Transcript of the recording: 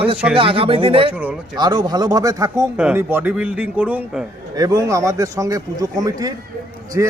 সঙ্গে আগামী দিনে আরো ভালোভাবে থাকুক, উনি বডি বিল্ডিং করুন এবং আমাদের সঙ্গে পুজো কমিটির যে।